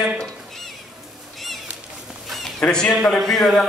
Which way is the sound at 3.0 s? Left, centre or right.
Centre.